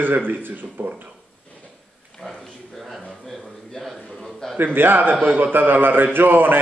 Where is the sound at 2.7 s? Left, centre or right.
Centre.